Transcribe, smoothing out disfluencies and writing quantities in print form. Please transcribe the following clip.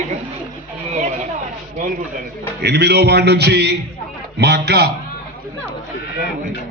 8వ వార్డు నుంచి మా అక్క.